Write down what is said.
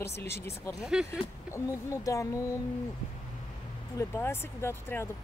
Или ще ги изхвърля. Но да, но колебая се, когато трябва да